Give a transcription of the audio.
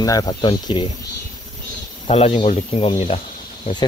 옛날 봤던 길이 달라진 걸 느낀 겁니다.